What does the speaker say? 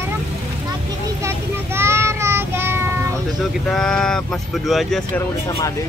Lagi di Jatinegara, guys. Waktu itu kita masih berdua aja, sekarang udah sama adeknya.